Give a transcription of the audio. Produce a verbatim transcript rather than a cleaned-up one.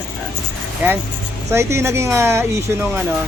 Yan. So ito yung naging ah, issue nung ano,